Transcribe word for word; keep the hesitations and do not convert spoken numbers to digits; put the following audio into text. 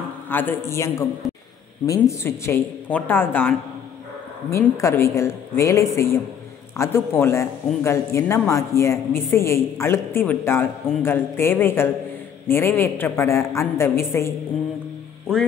அது இயங்கும். மின் சுவிட்சை போட்டால்தான் மின் கருவிகள் வேலை செய்யும். அதுபோல உங்கள் எண்ணமாகிய விசையை அழுத்திவிட்டால் உங்கள் தேவைகள் நிறைவேற்றப்பட அந்த விசை உள்.